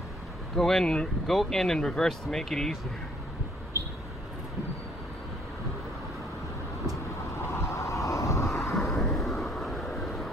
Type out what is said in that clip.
Go in and reverse to make it easier.